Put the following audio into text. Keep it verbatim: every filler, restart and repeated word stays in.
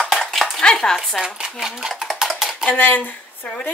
I thought so, you know. And then throw it in.